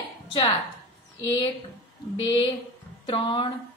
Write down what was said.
4. 1, 2, 3.